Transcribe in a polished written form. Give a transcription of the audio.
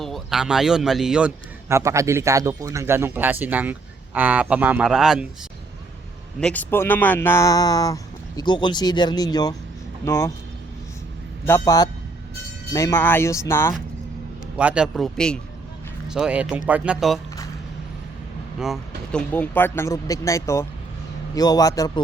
Tama yon, mali yon. Napakadelikado po ng ganong klase ng pamamaraan. Next po naman na i-consider ninyo, no, dapat may maayos na waterproofing. So, etong part na to, no, itong buong part ng roof deck na ito, iwa-waterproof.